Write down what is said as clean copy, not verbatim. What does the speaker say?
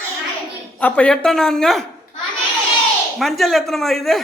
அப்போ 8 4 மஞ்சள் எத்தனை இது?